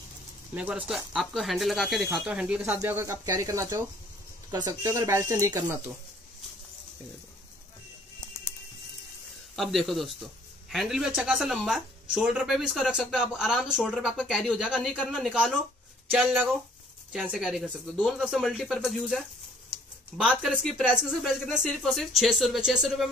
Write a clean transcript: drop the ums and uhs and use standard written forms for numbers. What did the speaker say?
मैं एक बार इसको आपको हैंडल लगा के दिखाता हूँ। हैंडल के साथ भी अगर आप कैरी करना चाहो तो कर सकते हो, अगर बेल्ट से नहीं करना तो। अब देखो दोस्तों, हैंडल भी अच्छा खासा लंबा है, शोल्डर पे भी इसका रख सकते हो आप आराम से, शोल्डर पे आपका कैरी हो जाएगा। नहीं करना निकालो, चैन लगाओ, चैन से कैरी कर सकते हो। दोनों तरफ से मल्टीपर्पज यूज है। बात करें इसकी प्राइस की, प्राइस कितना, सिर्फ और सिर्फ 600 रुपए। 600 रुपए।